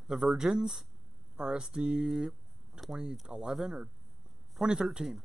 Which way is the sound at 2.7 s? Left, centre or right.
Centre.